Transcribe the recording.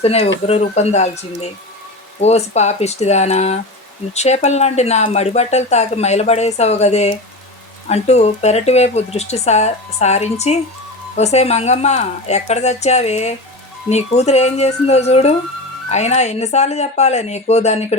ఉగ్రరూపం దాల్చింది. ఓసి పాపిష్టిదానా, నిక్షేపంలాంటి నా మడిబట్టలు తాకి మైలబడేశావు గదే అంటూ పెరటివైపు దృష్టి సారించి, ఒసే మంగమ్మ, ఎక్కడ చచ్చావే? నీ కూతురు ఏం చేసిందో చూడు. అయినా ఎన్నిసార్లు చెప్పాలే నీకు దాన్ని ఇక్కడ.